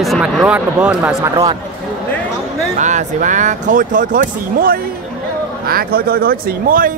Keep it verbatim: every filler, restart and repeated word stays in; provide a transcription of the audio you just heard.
ស្មាត់រត់បងប្អូនបាទស្មាត់រត់បាទសេវាខូចខូចខូចស៊ីមួយបាទខូចខូចខូចស៊ីមួយ។